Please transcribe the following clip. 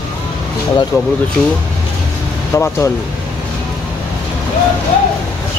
Tanggal 27 Ramadan.